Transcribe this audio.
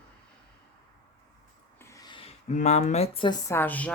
Mamy cesarza.